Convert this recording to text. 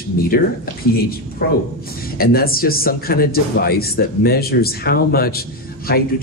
Meter, a pH probe. And that's just some kind of device that measures how much hydrogen.